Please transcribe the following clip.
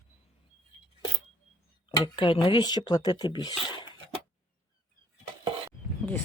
Як кажуть, навіщо платити більше?